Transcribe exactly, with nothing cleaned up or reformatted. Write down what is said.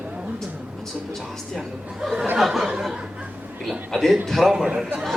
ಅದು ಸ್ವಲ್ಪ ಜಾಸ್ತಿ ಆಗುತ್ತೆ. ಇಲ್ಲ, ಅದೇ ಥರ ಮಾಡೋಣ.